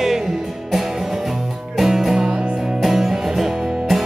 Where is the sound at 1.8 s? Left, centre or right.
Centre.